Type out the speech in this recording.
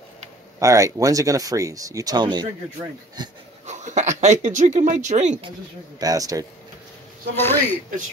All right, when's it going to freeze? You tell me. Just drink your drink. I am drinking my drink. I'm just drinking. Bastard. So Marie, it's